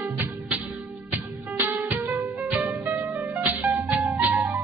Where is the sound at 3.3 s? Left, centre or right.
Right.